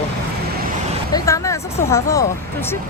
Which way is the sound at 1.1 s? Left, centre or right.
Centre.